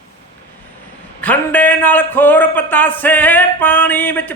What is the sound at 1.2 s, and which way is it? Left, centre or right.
A man's voice, centre.